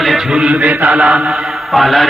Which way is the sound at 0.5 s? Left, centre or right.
Right.